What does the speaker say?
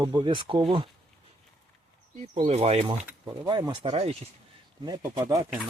Обов'язково. І поливаємо. Поливаємо, стараючись не попадати.